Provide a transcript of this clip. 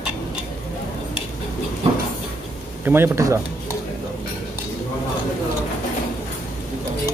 Gimana pedes lah?